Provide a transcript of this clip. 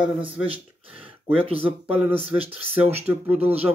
Свещ, която запалена свещ все още продължава.